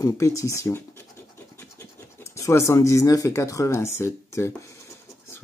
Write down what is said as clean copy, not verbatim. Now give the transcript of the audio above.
Compétition. 79 et 87.